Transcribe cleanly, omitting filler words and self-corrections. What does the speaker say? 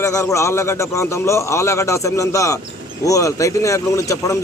గారు కూడా ఆళ్లగడ్డ ప్రాంతంలో ఆళ్లగడ్డ అసెంబ్లీ అంతా టైటిలింగ్ యాక్ట్ గురించి చెప్పడం.